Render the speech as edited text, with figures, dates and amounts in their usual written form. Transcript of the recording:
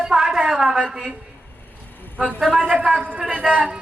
पाठ आहे बाबा ती. फक्त माझ्या काकूकडे जा.